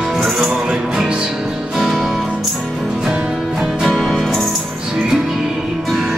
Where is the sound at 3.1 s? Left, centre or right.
Right.